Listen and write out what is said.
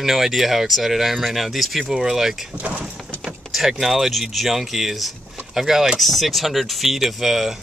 No idea how excited I am right now. These people were like technology junkies. I've got like 600 feet of